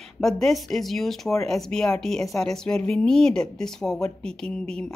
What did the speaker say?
But this is used for SBRT, SRS, where we need this forward peaking beam.